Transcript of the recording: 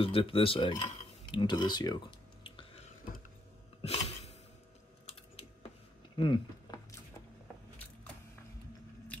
Dip this egg into this yolk.